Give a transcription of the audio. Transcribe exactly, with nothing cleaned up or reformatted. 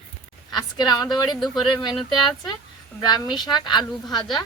আজকের আমাদের বাড়ি দুপুরের মেনুতে আছে ব্রাহ্মী শাক, আলু ভাজা।